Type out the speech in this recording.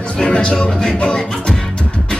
Spiritual people.